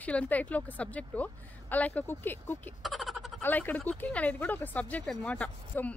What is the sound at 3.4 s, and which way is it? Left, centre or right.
Speech, left.